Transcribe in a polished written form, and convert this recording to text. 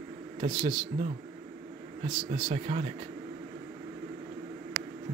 That's just, no. That's psychotic.